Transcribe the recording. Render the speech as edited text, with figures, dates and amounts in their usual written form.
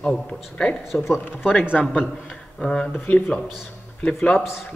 outputs, right? So for example, the flip-flops.